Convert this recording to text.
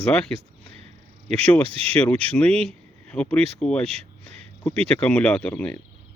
Захист. Якщо у вас ще ручний оприскувач, купіть акумуляторний.